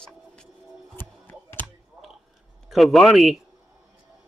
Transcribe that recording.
Cavani.